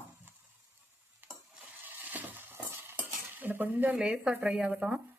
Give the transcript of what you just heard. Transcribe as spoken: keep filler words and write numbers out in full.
இது கொஞ்சம் லேசாக ட்ரை ஆகட்டும்.